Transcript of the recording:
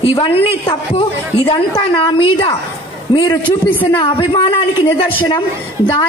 ఇవన్నీ తప్పు. ఇదంతా నా మీద మీరు చూపిస్తున్న అభిమానానికి నిదర్శనం.